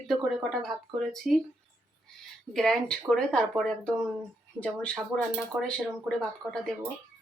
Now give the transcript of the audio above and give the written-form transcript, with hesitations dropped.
সিদ্ধ করে কটা ভাত করেছি, গ্রাইন্ড করে তারপরে একদম যেমন সাবু রান্না করে সেরকম করে ভাত কটা দেবো।